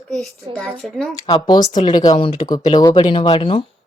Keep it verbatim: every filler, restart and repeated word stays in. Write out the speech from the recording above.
క్రీస్తు దాసుడును, అపోస్తలుడిగా ఉండుటకు పిలువబడిన వాడును.